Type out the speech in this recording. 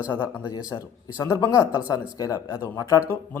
ప్రసాదాలు అందజేశారు. ఈ సందర్భంగా తలసాని స్కైలాబ్ యాదవ్ మాట్లాడుతూ.